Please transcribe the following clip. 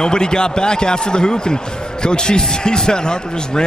Nobody got back after the hoop, and Coach sees that Harper just ran.